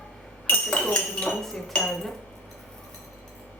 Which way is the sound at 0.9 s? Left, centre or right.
Left.